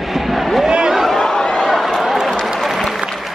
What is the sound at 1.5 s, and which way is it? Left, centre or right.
Run, centre.